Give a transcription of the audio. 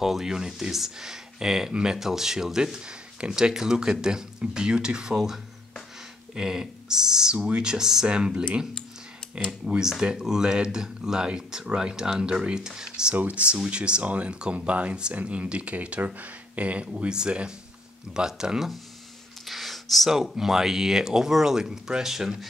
Whole unit is metal shielded. You can take a look at the beautiful switch assembly with the LED light right under it, so it switches on and combines an indicator with a button. So my overall impression